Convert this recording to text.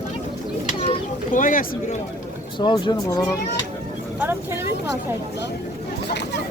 Kolay gelsin bir Sağ ol canım, Allah razı olsun. Arap kelebek mi alsaydık lan?